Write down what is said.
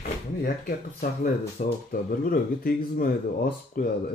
Buni yakka qilib saqlaydi sovuqda, bir-biriga tegizmaydi, osib qo'yadi.